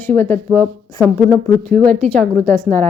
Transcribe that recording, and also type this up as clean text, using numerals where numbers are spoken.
शिवतत्व संपूर्ण पृथ्वीवरती जागृत असणार.